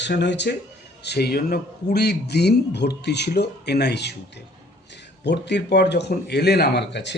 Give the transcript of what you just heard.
হয়েছে, সেই জন্য 20 দিন ভর্তি ছিল এনআইসিইউতে। ভর্তির পর যখন এলেন আমার কাছে।